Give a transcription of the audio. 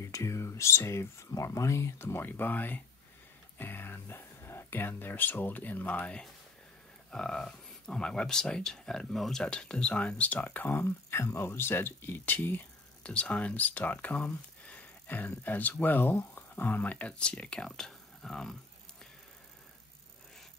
You do save more money the more you buy, and again, they're sold in my on my website at mozetdesigns.com, M-O-Z-E-T designs.com, and as well on my Etsy account.